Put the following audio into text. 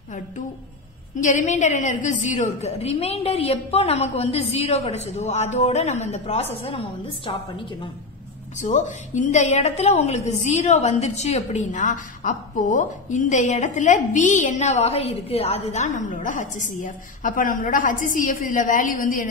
2. இங்க ரிமைண்டர் என்ன இருக்கு? 0 இருக்கு. ரிமைண்டர் எப்போ நமக்கு வந்து 0 கிடைச்சதோ அதோட நம்ம இந்த ப்ராசஸை நம்ம வந்து ஸ்டாப் பண்ணிக்கணும். ஸோ இந்த இடத்துல உங்களுக்கு 0 வந்துருச்சு அப்படின்னா அப்போ இந்த இடத்துல பி என்னவாக இருக்கு, அதுதான் நம்மளோட HCF. அப்ப நம்மளோட HCF இதுல வேல்யூ வந்து என்ன?